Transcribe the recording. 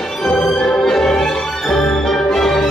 (no speech)